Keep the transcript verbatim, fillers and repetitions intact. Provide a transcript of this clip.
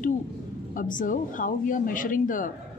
To observe how we are measuring the.